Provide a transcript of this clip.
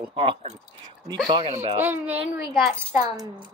Lawn. What are you talking about? And then we got some.